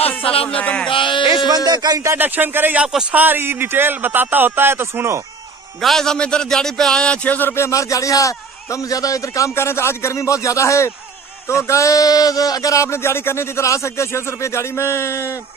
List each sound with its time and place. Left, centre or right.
0.1 s speech: left
1.5 s speech: right
2.1 s a man's voice: right
5.8 s speech: centre
7.2 s speech: left
7.5 s a man's voice: left
9.7 s a man's voice: left